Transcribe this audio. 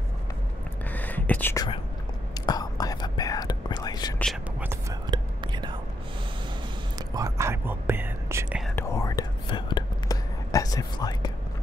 It's true. I have a bad relationship with food, you know. Or I will binge and hoard food as if, like,